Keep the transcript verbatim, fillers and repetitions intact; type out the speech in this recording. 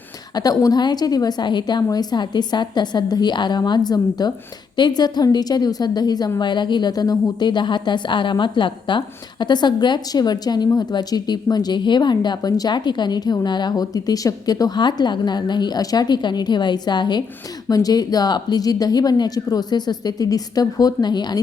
आता उन्हाळ्याचे दिवस आहे, त्यामुळे सहा ते सात तासात दही आरामात जमतं. तेच जर थंडीच्या दिवसात दही जमवायला गेलं तर नऊ ते दहा तास आरामात लागतात. आता सगळ्यात शेवटची आणि महत्त्वाची टीप म्हणजे हे भांडं आपण ज्या ठिकाणी ठेवणार आहोत तिथे शक्यतो हात लागणार नाही अशा ठिकाणी ठेवायचं आहे. म्हणजे आपली जी दही बनण्याची प्रोसेस असते ती डिस्टर्ब होत नाही आणि.